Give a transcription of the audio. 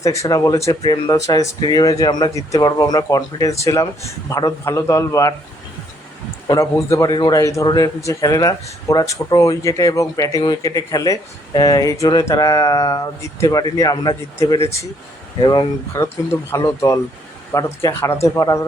সেনা বলেছে প্রেমদাসা স্টেডিয়ামে যে আমরা জিততে পারবো, আমরা কনফিডেন্স ছিলাম। ভারত ভালো দল, বাট ওরা বুঝতে পারেনি, ওরা এই ধরনের পিচে খেলে না, ওরা ছোটো উইকেটে এবং ব্যাটিং উইকেটে খেলে, এই জন্যে তারা জিততে পারেনি, আমরা জিততে পেরেছি। এবং ভারত কিন্তু ভালো দল, ভারতকে হারাতে পারা।